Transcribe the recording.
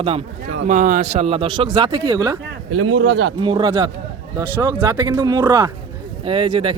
দাম মাশাআল্লাহ। দর্শক, জাতে কি এগুলা? এলে মুর্রা জাত। মুর্রা জাত। দর্শক, জাতে কিন্তু মুর্রা। এই যে দেখেন।